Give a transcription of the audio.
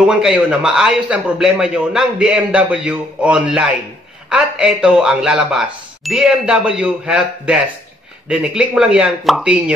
Tulungan kayo na maayos ang problema nyo ng DMW online. At eto ang lalabas. DMW Help Desk. Then, i-click mo lang yan, continue.